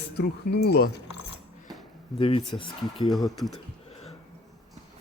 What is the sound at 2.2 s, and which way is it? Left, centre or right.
Speech, left.